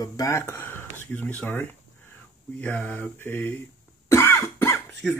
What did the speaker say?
The back, excuse me, sorry. We have a, excuse me.